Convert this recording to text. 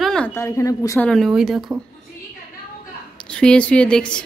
না, তার এখানে পুষালো নেই। ওই দেখো শুয়ে শুয়ে দেখছে।